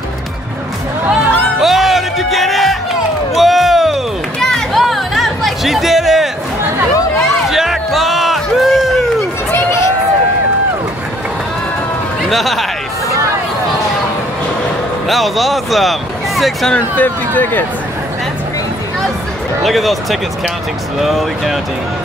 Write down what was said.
Oh, did you get it? Whoa! Yes! Oh, that was like She did it! Jackpot! Woo! Tickets! Nice! That was awesome! 650 tickets. That's crazy. Look at those tickets counting, slowly counting.